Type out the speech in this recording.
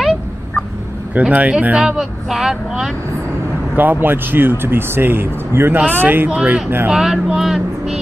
Good night, ma'am. Is that what God wants? God wants you to be saved. You're not saved right now. God wants me.